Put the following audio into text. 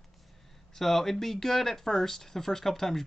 So it'd be good at first, the first couple times you